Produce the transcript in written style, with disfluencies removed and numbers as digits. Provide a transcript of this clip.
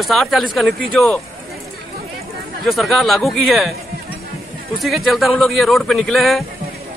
60-40 का नीति जो सरकार लागू की है, उसी के चलते हम लोग ये रोड पे निकले हैं।